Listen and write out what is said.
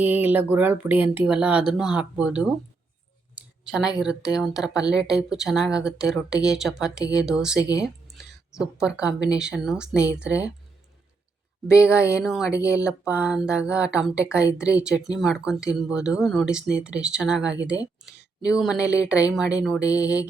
ಇಲ್ಲ ಗುರಾಳ್ ಪುಡಿ ಅಂತೀವಲ್ಲ, ಅದನ್ನು ಹಾಕ್ಬೋದು. ಚೆನ್ನಾಗಿರುತ್ತೆ, ಒಂಥರ ಪಲ್ಯ ಟೈಪು ಚೆನ್ನಾಗಾಗುತ್ತೆ. ರೊಟ್ಟಿಗೆ, ಚಪಾತಿಗೆ, ದೋಸೆಗೆ ಸೂಪರ್ ಕಾಂಬಿನೇಷನ್ನು ಸ್ನೇಹಿತರೆ. ಬೇಗ ಏನು ಅಡುಗೆ ಇಲ್ಲಪ್ಪ ಅಂದಾಗ ಟಮಟೆಕಾಯಿ ಇದ್ದರೆ ಈ ಚಟ್ನಿ ಮಾಡ್ಕೊಂಡು ತಿನ್ಬೋದು. ನೋಡಿ ಸ್ನೇಹಿತರೆ, ಎಷ್ಟು ಚೆನ್ನಾಗಾಗಿದೆ. ನೀವು ಮನೇಲಿ ಟ್ರೈ ಮಾಡಿ ನೋಡಿ ಹೇಗೆ.